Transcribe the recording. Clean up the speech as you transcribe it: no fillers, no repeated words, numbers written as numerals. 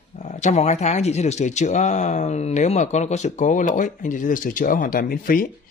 Trong vòng 2 tháng anh chị sẽ được sửa chữa, nếu mà có sự cố, có lỗi anh chị sẽ được sửa chữa hoàn toàn miễn phí.